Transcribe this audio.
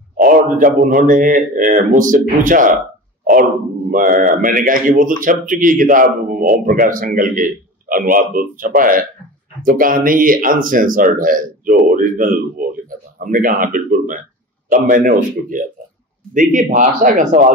और जब उन्होंने मुझसे पूछा और मैंने कहा कि वो तो छप चुकी है किताब, ओम प्रकाश संगल के अनुवाद तो छपा है, तो कहा नहीं ये अनसेंसर्ड है, जो ओरिजिनल वो लिखा था। हमने कहा हाँ बिल्कुल, मैं तब मैंने उसको किया था। देखिए, भाषा का सवाल।